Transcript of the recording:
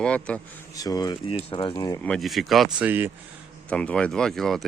КВт. Всього є різні модифікації. Там 2,2 кВт.